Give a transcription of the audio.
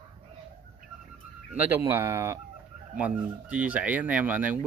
Nói chung là mình chia sẻ với anh em là anh em cũng.